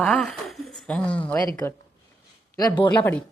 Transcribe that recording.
Very good. ఎবার బోర్లా పడి.